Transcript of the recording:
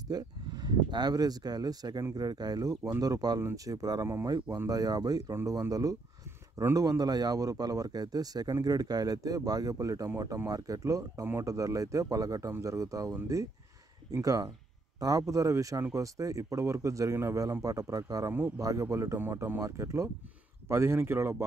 Average కాయలు, second grade కాయలు 100 రూపాయల నుంచి ప్రారంభమై 150, 200, 250 రూపాయల వరకు అయితే సెకండ్ గ్రేడ్ కాయలు అయితే బాగేపల్లి టమోటా మార్కెట్లో టమోటా ధరలు అయితే పలకటం జరుగుతూ ఉంది. ఇంకా టాప్ ధర విషయానికి వస్తే ఇప్పటి వరకు జరిగిన వేలంపాట ప్రకారము బాగేపల్లి టమోటా మార్కెట్లో 15 కిలోల.